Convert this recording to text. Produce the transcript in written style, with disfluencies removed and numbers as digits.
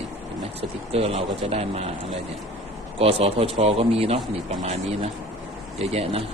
เห็นไหมสติกเกอร์เราก็จะได้มาอะไรเนี่ยกสทชก็มีเนาะนี่ประมาณนี้นะ เยอะแยะนะ